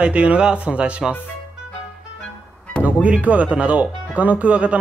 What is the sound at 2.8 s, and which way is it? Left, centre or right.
Speech, right.